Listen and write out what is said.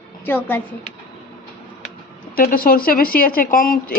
চোখ আছে। তো এটা সর্ষে বেশি আছে, কম।